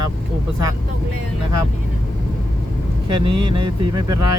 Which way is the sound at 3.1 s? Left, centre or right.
Centre.